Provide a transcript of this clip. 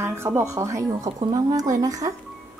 เขาบอกเขาให้อยู่ขอบคุณมากๆเลยนะคะ